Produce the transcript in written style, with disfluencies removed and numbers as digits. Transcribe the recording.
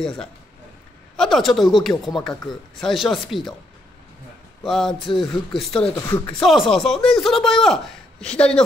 ください。あとはちょっと動きを細かく。最初はスピード。ワン、ツー、フック、ストレート、フック。そうそうそう。で、その場合は、左の。